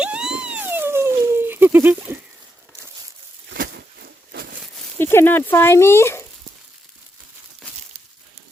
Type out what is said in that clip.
You cannot find me.